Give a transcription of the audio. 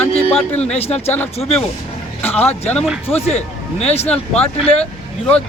ప్రాంతీయ పార్టీలు national channel చూపివు. ఆ జనమును చూసి నేషనల్ పార్టీలే ఈరోజు.